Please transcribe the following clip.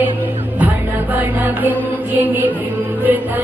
भण भण भिं झिमि भिं।